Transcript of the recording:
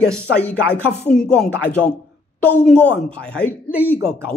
嘅世界級風光大狀都安排喺呢個九。